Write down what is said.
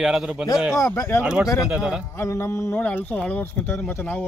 ಯಾರಾದರೂ ಬಂದ್ರೆ ಎಲ್ರಿಗೂ ಬೇರೆ ಅಳವಡಿಸ್ಕೊಂತ ಇದ್ದಾರಾ? ಅದು ನಮ್ಮ ನೋಡಿ ಅಳವಡಿಸ್ಕೊಂತಾರೆ. ಮತ್ತು ನಾವು.